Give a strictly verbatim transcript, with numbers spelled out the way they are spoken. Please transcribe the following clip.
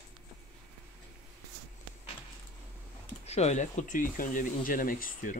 Şöyle kutuyu ilk önce bir incelemek istiyorum.